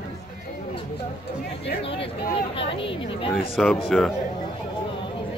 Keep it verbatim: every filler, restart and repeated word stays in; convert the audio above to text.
I just noticed, but we don't have any any Any subs? Yeah.